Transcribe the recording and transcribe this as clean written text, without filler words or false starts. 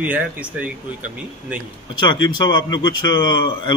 है, किस तरह की कोई कमी नहीं है। अच्छा हकीम साहब, आपने कुछ।